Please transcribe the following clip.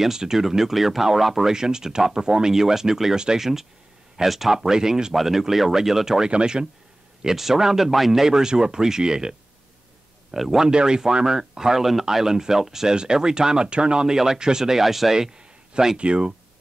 Institute of Nuclear Power Operations to top-performing U.S. nuclear stations, has top ratings by the Nuclear Regulatory Commission. It's surrounded by neighbors who appreciate it. One dairy farmer, Harlan Ihlenfeldt, says, every time I turn on the electricity, I say, thank you.